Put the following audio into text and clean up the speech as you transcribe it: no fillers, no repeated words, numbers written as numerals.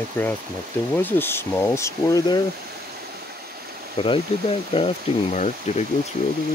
Graft mark. There was a small score there, but I did that grafting mark. Did I go through all the way?